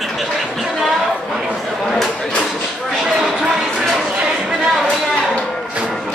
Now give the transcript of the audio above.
Chase Pinnell. Table 26, Chase Pinnell, where you at?